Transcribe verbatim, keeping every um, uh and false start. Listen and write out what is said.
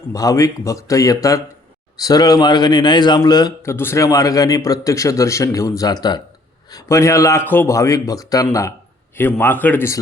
भाविक भक्त येतात. सरळ मार्गाने नाही जमलं तर दुसऱ्या मार्गाने प्रत्यक्ष दर्शन घेऊन जातात. पण ह्या लाखो भाविक भक्तांना हे माकड दिसलं.